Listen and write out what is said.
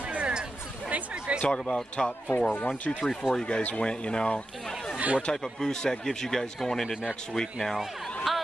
Talk about top four. 1, 2, 3, 4 you guys went, you know. What type of boost that gives you guys going into next week now?